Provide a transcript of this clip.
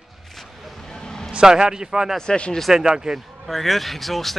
So how did you find that session just then, Duncan? Very good, exhausting.